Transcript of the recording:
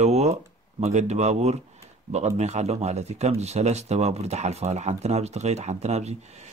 መገዲ ባቡር ብቕድሜኻ ኣሎ ማለት እዩ። ከምዚ ሰለስተ ባቡር ዝሓልፋሉ፣ ሓንቲ ናብዚ ትኸይድ፣ ሓንቲ ናብዚ።